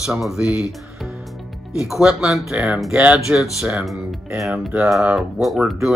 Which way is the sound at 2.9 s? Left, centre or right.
Centre.